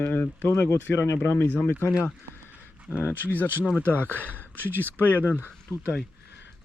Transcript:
pełnego otwierania bramy i zamykania. Czyli zaczynamy tak. Przycisk P1 tutaj.